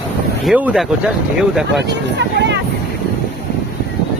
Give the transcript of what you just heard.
ঢেউ দেখো, জাস্ট ঢেউ দেখো আজকে।